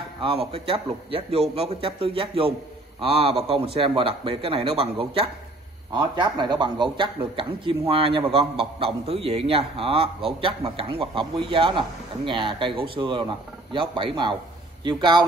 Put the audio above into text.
Một cái cháp lục giác vuông, có cái cháp tứ giác vuông. Bà con mình xem, và đặc biệt cái này nó bằng gỗ chắc. Cháp này nó bằng gỗ chắc được cẳng chim hoa nha bà con, bọc đồng tứ diện nha. Gỗ chắc mà cẳng vật phẩm quý giá nè, cẳng ngà cây gỗ xưa rồi nè, dốc bảy màu. Chiều cao.